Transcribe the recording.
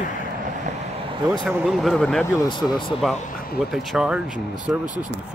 They always have a little bit of a nebulousness about what they charge and the services and the